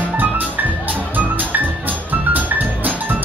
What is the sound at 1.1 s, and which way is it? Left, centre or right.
Music, right.